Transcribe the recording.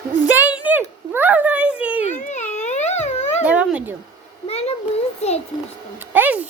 Zehirli. Vallahi zehirli. Devam ediyorum. Ben de bunu seçmiştim. Evet.